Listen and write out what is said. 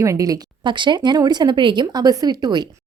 വണ്ടിയിലേക്ക്. പക്ഷേ ഞാൻ ഓടി ചെന്നപ്പോഴേക്കും ആ ബസ് വിട്ടുപോയി.